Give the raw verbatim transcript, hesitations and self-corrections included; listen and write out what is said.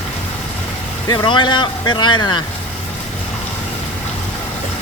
เรียบร้อยแล้วเป็นไรนะนะ